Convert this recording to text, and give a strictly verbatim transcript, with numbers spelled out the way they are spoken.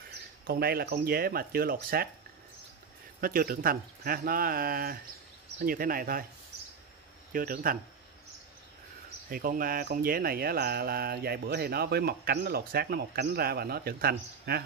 Còn đây là con dế mà chưa lột xác, nó chưa trưởng thành ha, nó, nó như thế này thôi, chưa trưởng thành. Thì con con dế này á, là là vài bữa thì nó với mọc cánh, nó lột xác, nó mọc cánh ra và nó trưởng thành ha.